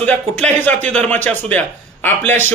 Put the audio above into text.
द्या, कुठल्याही जाती धर्माच्या असू द्या, आपल्या.